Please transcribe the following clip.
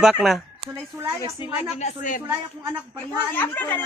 Back na. Sulay-sulay akong anak, sulay-sulay akong anak, parihaan ni ko.